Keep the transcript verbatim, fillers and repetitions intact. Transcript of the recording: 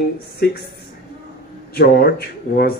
Sixth George was.